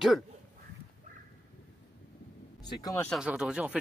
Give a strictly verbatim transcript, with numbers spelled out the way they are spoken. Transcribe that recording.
Gueule. C'est comme un chargeur d'ordi en fait.